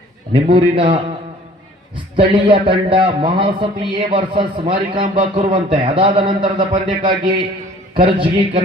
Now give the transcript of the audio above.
ನಿಮ್ಮೂರಿನ ಸ್ಥಳೀಯ ತಂಡ ಮಹಾಸತಿ A versus Marikamba ಕುರುವಂತೆ. ಅದಾದ ನಂತರದ ಪಂದ್ಯಕ್ಕಾಗಿ ಕರ್ಜ್ಗಿ.